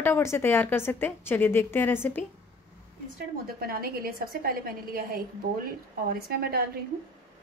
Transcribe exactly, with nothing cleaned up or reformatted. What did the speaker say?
फटाफट से तैयार कर सकते हैं। चलिए देखते हैं रेसिपी। इंस्टेंट मोदक बनाने के लिए सबसे पहले मैंने लिया है एक बोल और इसमें मैं डाल रही हूँ।